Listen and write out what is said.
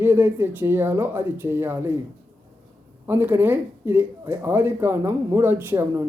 ఏదైతే చేయాలో అది చేయాలి. అందుకనే ఇది ఆదికాండం 3వ అధ్యాయం నుండి.